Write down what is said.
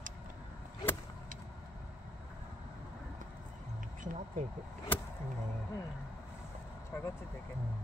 핀 앞에 있네. 응. 잘 갔지 되게.